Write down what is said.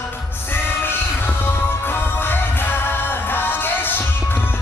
セミの声が激しく。